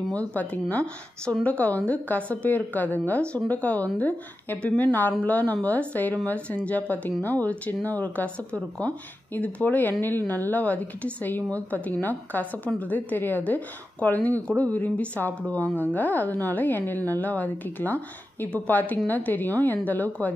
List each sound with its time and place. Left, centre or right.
0.1 s speech: left
8.5 s speech: left